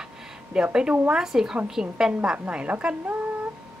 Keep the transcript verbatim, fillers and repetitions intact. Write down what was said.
เดี๋ยวไปดูว่าสีของขิงเป็นแบบไหนแล้วกันเนาะ